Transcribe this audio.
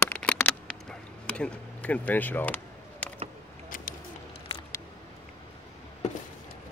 Couldn't finish it all.